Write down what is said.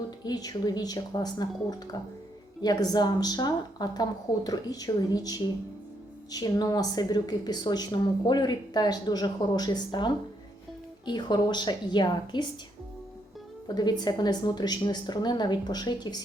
Тут і чоловіча класна куртка, як замша, а там хутро, і чоловічі чиноси, брюки в пісочному кольорі, теж дуже хороший стан і хороша якість. Подивіться, як вони з внутрішньої сторони навіть пошиті всі.